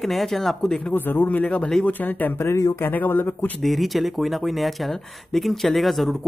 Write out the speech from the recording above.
एक नया चैनल आपको देखने को जरूर मिलेगा, भले ही वो चैनल टेम्परेरी हो, कहने का मतलब है कुछ देर ही चले कोई ना कोई नया चैनल, लेकिन चलेगा जरूर।